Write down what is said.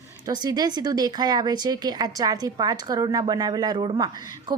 તો સીધે સીધું દેખાઈ આવે છે કે આ 4થી 5 કરોડના બનાવેલા રોડમાં ખૂબ.